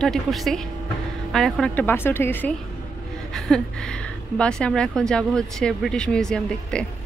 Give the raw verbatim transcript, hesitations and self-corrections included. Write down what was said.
হাঁটি করছি আর এখন একটা বাসে উঠে গেছি। বাসে আমরা এখন যাব হচ্ছে ব্রিটিশ মিউজিয়াম দেখতে।